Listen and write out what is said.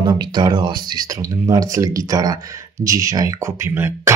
Gitaro, z tej strony Marcel Gitara. Dzisiaj kupimy.